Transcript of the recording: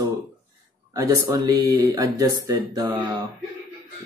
So I just only adjusted the